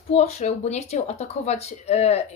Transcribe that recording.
Spłoszył, bo nie chciał atakować.